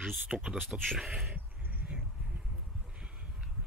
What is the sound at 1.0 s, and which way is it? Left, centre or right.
Speech, centre.